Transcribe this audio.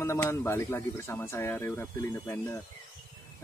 Teman-teman, balik lagi bersama saya Reo Reptil Independen.